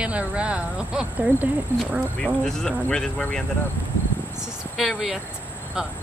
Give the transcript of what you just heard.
In a row. Third day in a row. This is where we ended up. This is where we ended up.